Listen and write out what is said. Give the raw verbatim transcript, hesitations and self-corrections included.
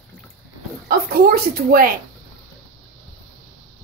Of course it's wet.